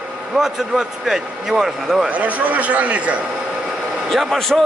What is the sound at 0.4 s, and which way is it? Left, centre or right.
A man's voice, centre.